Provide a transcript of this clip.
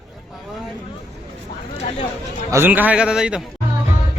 अजून काय आहे का दादा इथं?